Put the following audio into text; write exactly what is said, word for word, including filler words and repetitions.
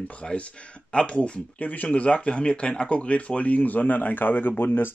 Preis abrufen. Ja, wie schon gesagt, wir haben hier kein Akkugerät vorliegen, sondern ein kabelgebundenes.